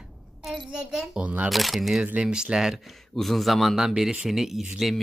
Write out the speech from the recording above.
Özledim. Onlar da seni özlemişler. Uzun zamandan beri seni izlemiyor.